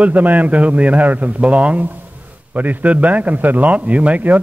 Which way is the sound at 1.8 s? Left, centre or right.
Right.